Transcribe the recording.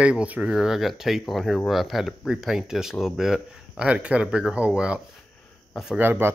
Cable through here. I got tape on here where I've had to repaint this a little bit. I had to cut a bigger hole out. I forgot about